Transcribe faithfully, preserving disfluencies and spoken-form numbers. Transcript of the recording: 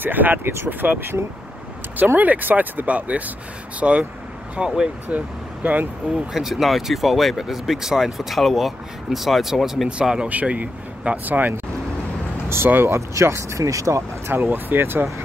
It had its refurbishment. So I'm really excited about this. So can't wait to go and, oh, can you, no, it's too far away, but there's a big sign for Talawa inside. So once I'm inside, I'll show you that sign. So I've just finished up at Talawa Theatre.